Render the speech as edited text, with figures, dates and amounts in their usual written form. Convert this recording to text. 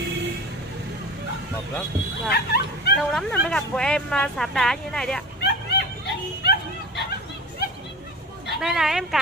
Mập lắm. Vâng. Lâu lắm rồi mới gặp một em xám đá như thế này đấy ạ. Đây là em cá.